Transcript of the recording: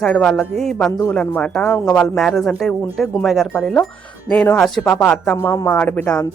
Side వాళ్ళకి బంధువులు అనమాట. ఇంకా వాళ్ళ మ్యారేజ్ అంటే ఉంటే గుమ్మయ్య గారిపల్లిలో నేను, హర్షి పాప, అత్తమ్మ, మా ఆడబిడ్డ.